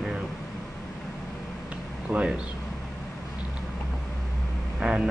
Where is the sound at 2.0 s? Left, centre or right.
Centre.